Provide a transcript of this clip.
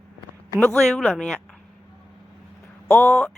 မသေးဘူးလားမင်းကအော်။